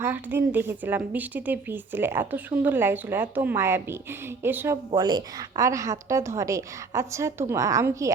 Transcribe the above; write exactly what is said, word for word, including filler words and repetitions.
First দিন দেখেছিলাম বৃষ্টিতে ভিজছিলে, এত সুন্দর লাগছিলো, এত মায়াবী, এসব বলে আর হাতটা ধরে। আচ্ছা, আমি কি।